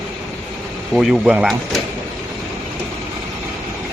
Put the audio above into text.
ผู้อยู่เบื้องหลัง